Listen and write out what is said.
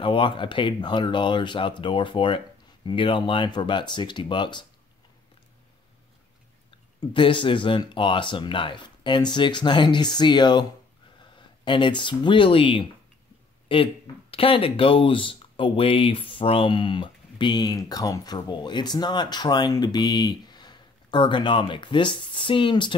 I paid $100 out the door for it. You can get it online for about 60 bucks. This is an awesome knife. N690 CO. And it's really, it kind of goes away from being comfortable. It's not trying to be ergonomic. This seems to